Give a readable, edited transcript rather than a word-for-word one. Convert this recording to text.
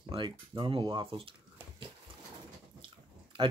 Like normal waffles. I